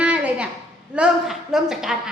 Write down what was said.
ายๆเลยเนี่ย เริ่มค่ะ เริ่มจากการ